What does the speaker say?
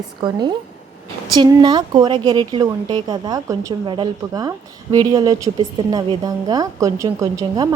తీసుకొని చిన్న కూర గెరిట్లు ఉంటాయి కదా, కొంచెం వెడల్పుగా, వీడియోలో చూపిస్తున్న విధంగా కొంచెం కొంచెంగా.